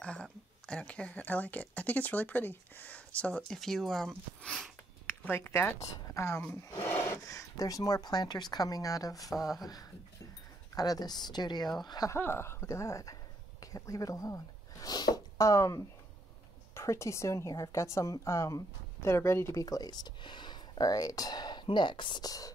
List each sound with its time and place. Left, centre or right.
0.0 s speech: centre
3.6 s speech: centre
5.2 s speech: left
5.8 s a woman's voice: left
6.4 s speech: left
7.2 s speech: left
12.2 s a woman's voice: left
19.6 s speech: left